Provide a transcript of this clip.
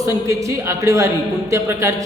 लोकसंख्येची आकडेवारी कोणत्या प्रकारची?